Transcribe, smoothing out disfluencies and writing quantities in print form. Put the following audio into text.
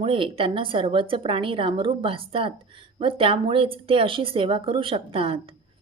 त्यांना सर्वच प्राणी रामरूप भासतात व त्यामुळेच ते अशी सेवा करू शकतात.